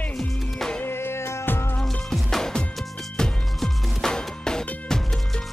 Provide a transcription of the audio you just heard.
Yeah.